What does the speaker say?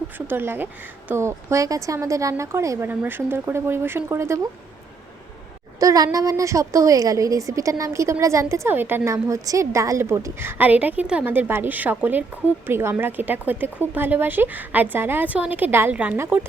খুব সুন্দর লাগে। তো হয়ে গেছে আমাদের রান্না করা, এবার আমরা সুন্দর করে পরিবেশন করে দেবো। তো রান্নাবান্না সব তো হয়ে গেল। এই রেসিপিটার নাম কি তোমরা জানতে চাও? এটার নাম হচ্ছে ডাল বড়ি। আর এটা কিন্তু আমাদের বাড়ির সকলের খুব প্রিয়, আমরা এটা খেতে খুব ভালোবাসি। আর যারা আছো অনেকে ডাল রান্না করতে